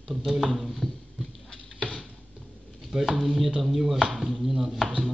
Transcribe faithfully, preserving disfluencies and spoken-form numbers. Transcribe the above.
Под давлением. Поэтому мне там не важно, мне не надо.